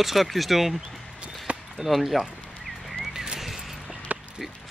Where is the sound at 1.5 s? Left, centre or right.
Right.